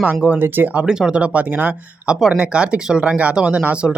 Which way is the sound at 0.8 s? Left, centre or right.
Centre.